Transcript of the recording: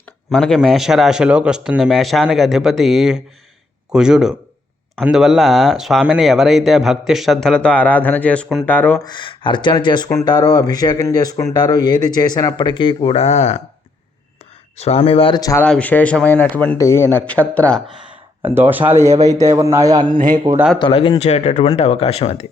మనకి మేషరాశిలోకి వస్తుంది. మేషానికి అధిపతి కుజుడు. అందువల్ల స్వామిని ఎవరైతే భక్తి శ్రద్ధలతో ఆరాధన చేసుకుంటారో, అర్చన చేసుకుంటారో, అభిషేకం చేసుకుంటారో, ఏది చేసినప్పటికీ కూడా స్వామివారు చాలా విశేషమైనటువంటి నక్షత్ర దోషాలు ఏవైతే ఉన్నాయో అన్నీ కూడా తొలగించేటటువంటి అవకాశం అది.